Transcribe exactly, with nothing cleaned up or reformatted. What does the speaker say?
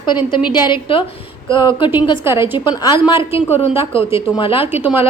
पर्यंत मी डायरेक्ट कटिंगच करायची, पण आज मार्किंग करून दाखवते तुम्हाला की तुम्हाला.